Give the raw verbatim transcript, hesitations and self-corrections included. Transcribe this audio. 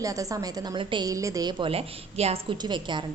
ഇല്ലാത്ത സമയത്ത് നമ്മൾ ടെയിലിൽ ഇതേപോലെ ഗ്യാസ് കുറ്റി വെക്കാറുണ്ട്.